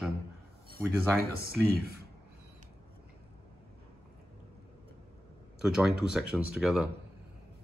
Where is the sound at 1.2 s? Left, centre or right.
Right.